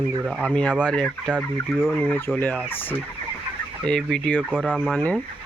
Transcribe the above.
বন্ধুরা, আমি আবার একটা ভিডিও নিয়ে চলে আসছি। এই ভিডিও করা মানে।